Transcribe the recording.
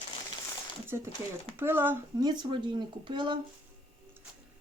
Оце таке я купила. Ніц вроді й не купила.